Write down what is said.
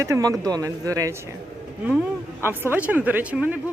В Макдональдс, до речі. Ну, а в Словаччині, до речі, ми не були.